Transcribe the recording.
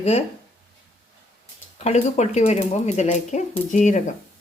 കടുക് പൊട്ടി വരുമ്പം ഇതിലേക്ക് ജീരകം.